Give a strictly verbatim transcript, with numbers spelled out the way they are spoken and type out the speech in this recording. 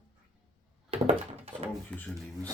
Son köşeliğimiz.